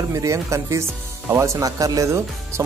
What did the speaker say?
మీరు ఏం కన్ఫ్యూజ్ అవ్వాల్సిన అక్కర్లేదు. సో.